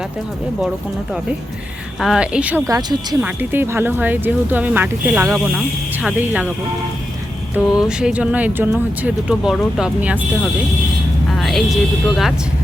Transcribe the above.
লাগাতে হবে বড় কোনো টবে। এইসব গাছ হচ্ছে মাটিতেই ভালো হয়, যেহেতু আমি মাটিতে লাগাবো না, ছাদেই লাগাবো, তো সেই জন্য এর জন্য হচ্ছে দুটো বড় টব নিয়ে আসতে হবে। এই যে দুটো গাছ।